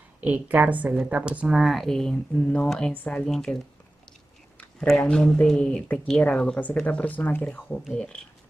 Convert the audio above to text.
Cárcel. Esta persona no es alguien que realmente te quiera. Lo que pasa es que esta persona quiere joder.